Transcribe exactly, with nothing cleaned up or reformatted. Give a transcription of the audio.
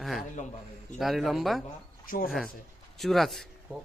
হ্যাঁ। দাড়ি লম্বা ভাই, বুঝছেন? দাড়ি লম্বা, হ্যাঁ। চোট আছে। চুর আছে। খুব।